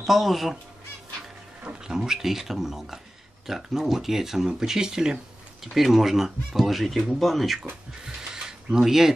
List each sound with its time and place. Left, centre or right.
0.0 s speech: centre
1.8 s speech: centre
8.0 s speech: centre